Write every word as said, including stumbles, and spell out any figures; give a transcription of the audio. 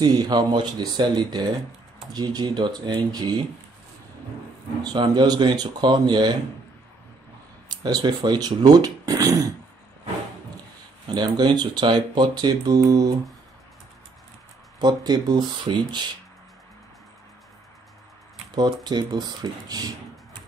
See how much they sell it there, G G dot N G. So I'm just going to come here. Let's wait for it to load. And I'm going to type portable portable fridge, portable fridge.